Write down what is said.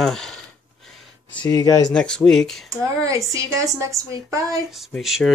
See you guys next week. All right. See you guys next week. Bye. Just make sure